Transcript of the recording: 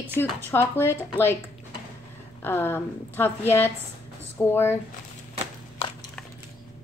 Chocolate, like Toffeettes, Score.